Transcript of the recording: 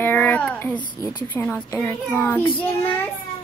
Eric, his YouTube channel is Eric Vlogs. PJ Masks.